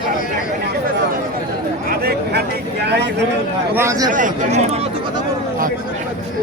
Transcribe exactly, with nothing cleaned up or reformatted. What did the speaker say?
আচ্ছা।